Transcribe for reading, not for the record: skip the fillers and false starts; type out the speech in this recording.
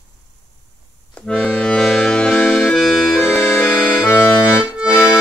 (no speech)